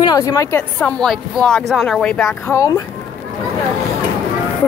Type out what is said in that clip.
Who knows, you might get some like vlogs on our way back home.